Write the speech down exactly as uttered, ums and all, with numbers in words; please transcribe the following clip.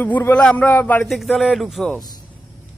ভোরবেলা আমরা বাড়িতে তাহলে ঢুকছস?